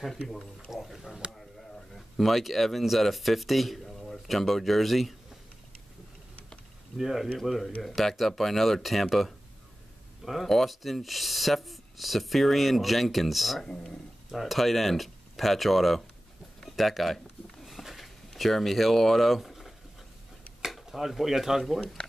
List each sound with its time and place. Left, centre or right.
0.8 s speech: centre
3.8 s a sound: centre
4.3 s speech: centre
7.0 s speech: centre
7.3 s speech: centre
16.6 s a sound: centre
20.9 s speech: centre